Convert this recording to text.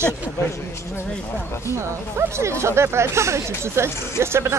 No, co przyjedziesz odebrać? Co będę ci przysłać? Jeszcze będę.